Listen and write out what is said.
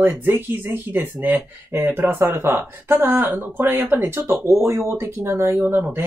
で、ぜひぜひですね、プラスアルファ。ただ、これやっぱりね、ちょっと応用的な内容なので、